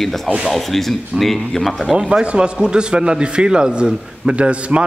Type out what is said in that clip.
Das Auto auszuleasen. Nee, ihr macht da Und weißt du, was gut ist, wenn da die Fehler sind? Mit der Smart.